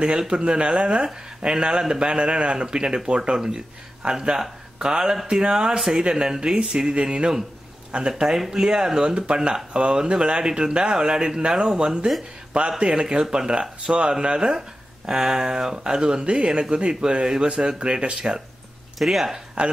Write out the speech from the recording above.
Help இருந்ததுனால தான் என்னால் அந்த பேனரை நான் பின்னாடி போட்ட முடிஞ்சுது. அதுதான் காலத்தினார் செய்த நன்றி சிறிதெனினும். அந்த டைம்லேயே அது வந்து பண்ணா. அவள் வந்து விளையாடிட்டு இருந்தாலும் வந்து பார்த்து எனக்கு ஹெல்ப் பண்ணுறா. ஸோ அதனால அது வந்து எனக்கு வந்து இப்போ it was a greatest help. சரியா? அது.